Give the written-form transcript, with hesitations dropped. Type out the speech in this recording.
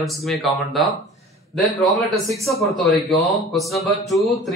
Common தான். தென் Roman letter 6 பொறுத்த வரைக்கும் கொஸ்டின் நம்பர் 2, 3.